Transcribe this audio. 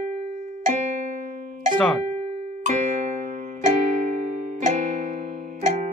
Start.